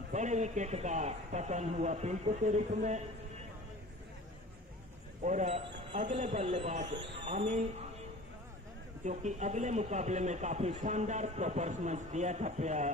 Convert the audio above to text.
बड़े विकेट का पतन हुआ पिंटू के रूप में। और अगले बल्लेबाज अमीन, जो कि अगले मुकाबले में काफी शानदार परफॉर्मेंस दिया था।